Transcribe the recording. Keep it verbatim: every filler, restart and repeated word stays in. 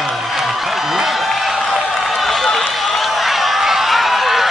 For the Tigers.